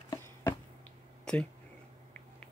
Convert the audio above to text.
See?